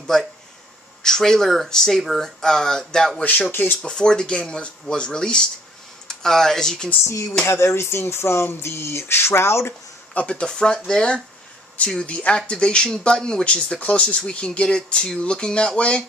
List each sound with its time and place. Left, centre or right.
0.0 s speech: centre
3.3 s speech: left
3.8 s speech: centre
7.4 s a sound: left
10.1 s speech: centre